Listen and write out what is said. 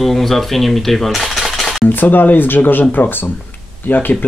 Załatwienie mi tej walki. Co dalej z Grzegorzem Proksą? Jakie